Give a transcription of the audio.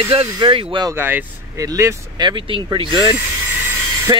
It does very well, guys. It lifts everything pretty good.